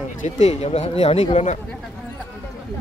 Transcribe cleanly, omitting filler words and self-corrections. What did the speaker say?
Cetek yang belah ni, ni kalau nak.